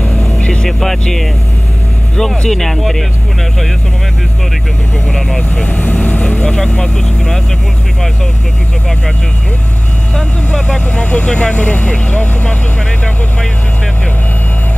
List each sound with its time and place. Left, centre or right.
0.0 s vehicle: centre
0.4 s vehicle: left
0.7 s speech: centre
2.1 s speech: centre
5.1 s speech: centre
5.7 s speech: left
6.4 s speech: centre
10.1 s speech: centre
11.1 s speech: left